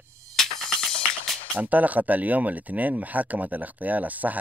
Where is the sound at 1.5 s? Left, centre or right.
Right.